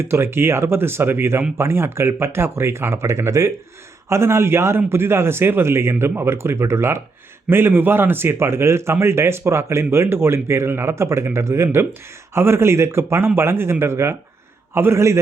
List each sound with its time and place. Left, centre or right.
0.0 s a man's voice: right